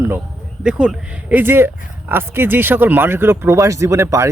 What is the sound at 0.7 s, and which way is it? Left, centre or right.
Speech, centre.